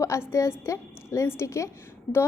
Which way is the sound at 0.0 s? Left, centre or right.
Left.